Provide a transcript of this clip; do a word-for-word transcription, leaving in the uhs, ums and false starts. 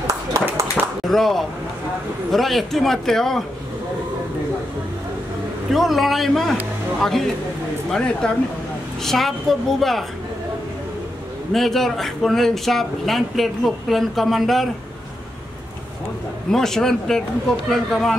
र र यति मात्रै हो, त्यो लडाइँमा अघि भने तापनि साहबको बुबा मेजर पूर्णिम साहब नाइन प्लेटको प्लेन कमान्डर, म सेभेन प्लेटको प्लेन कमान्डर।